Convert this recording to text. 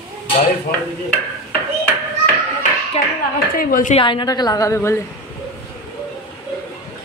কেন লাগাচ্ছে আমি বলছি, আয়নাটাকে লাগাবে বলে।